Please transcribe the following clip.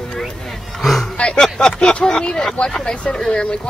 He told me to watch what I said earlier. I'm like,